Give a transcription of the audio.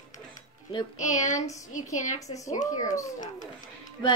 Nope. And you can't access your hero stuff.